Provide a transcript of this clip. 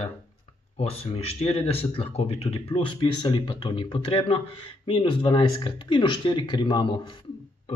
48, lahko bi tudi plus pisali, pa to ni potrebno, minus 12 krat minus 4, ker imamo.